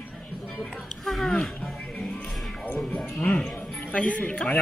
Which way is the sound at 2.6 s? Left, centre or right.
Centre.